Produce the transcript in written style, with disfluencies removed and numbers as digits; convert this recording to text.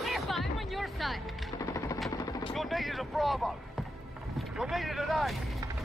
If I'm on your side. You're needed at Bravo. You're needed at A.